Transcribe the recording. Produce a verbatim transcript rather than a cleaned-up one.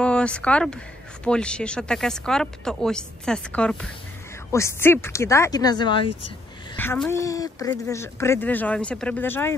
Скарб в Польщі. Що таке скарб, то ось це скарб. Ось ципки, да, і називаються. А ми придвиж... придвижаємося, приближаємося.